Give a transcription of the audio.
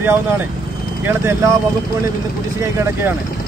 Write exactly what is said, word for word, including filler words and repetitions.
അറിയാവുന്നതാണ്, കേരളത്തിലെ എല്ലാ വകുപ്പുകളും ഇന്ന് കുടിശ്ശികയായി കിടക്കുകയാണ്.